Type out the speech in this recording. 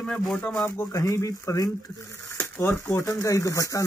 में बॉटम आपको कहीं भी प्रिंट और कॉटन का ही दुपट्टा।